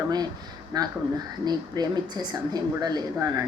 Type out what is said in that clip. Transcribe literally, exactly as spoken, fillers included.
నాకు నీకు ప్రేమిచ్చే సమయం కూడా లేదు అని.